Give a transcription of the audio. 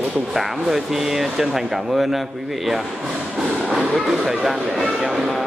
Tùng 8 thôi. Thì chân thành cảm ơn quý vị với chút thời gian để xem.